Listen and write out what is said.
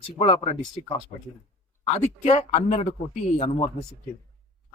Chikkaballapur district hospital, ಅದಕ್ಕೆ 12 ಕೋಟಿ ಅನುಮೋದನೆ ಸಿಕ್ಕಿದೆ.